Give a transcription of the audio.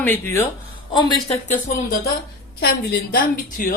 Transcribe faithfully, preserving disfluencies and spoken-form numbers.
Ediyor. on beş dakika sonunda da kendiliğinden bitiyor.